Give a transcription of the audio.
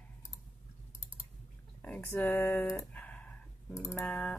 Exit, map.